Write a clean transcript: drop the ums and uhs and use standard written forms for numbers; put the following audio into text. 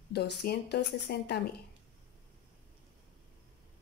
260.000.